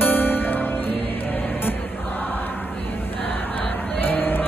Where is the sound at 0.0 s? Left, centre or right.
Left.